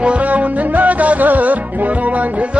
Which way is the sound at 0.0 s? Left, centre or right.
Right.